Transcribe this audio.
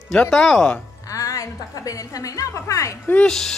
Já tá, ó. Ai, não tá cabendo ele também não, papai. Ixi.